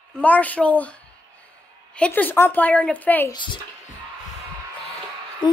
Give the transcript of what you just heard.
Marshall hit this umpire in the face.